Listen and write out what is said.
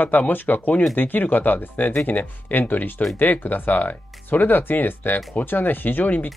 方、もしくは購入できる方はですね、ぜひね、エントリーしといてください。それでは次にですね、こちらね、非常にびっ